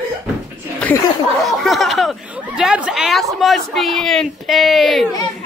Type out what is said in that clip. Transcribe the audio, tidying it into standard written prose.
Deb's ass must be in pain.